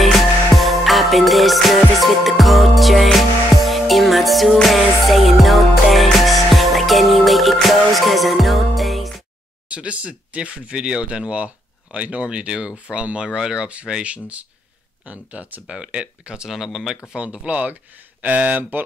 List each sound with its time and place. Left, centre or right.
0.0 s music: centre
9.7 s speech: right
16.4 s speech: centre
17.1 s speech: right